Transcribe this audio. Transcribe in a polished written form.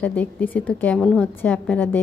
দেখতেছি। তো কেমন হচ্ছে আপনারা।